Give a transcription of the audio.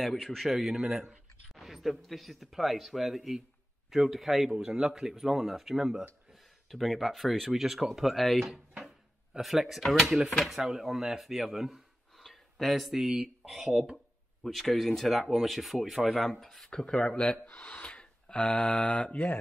Which we'll show you in a minute. This is the place where he drilled the cables, and luckily it was long enough, do you remember, to bring it back through. So we just got to put a regular flex outlet on there for the oven. There's the hob, which goes into that one, which is 45 amp cooker outlet. Yeah,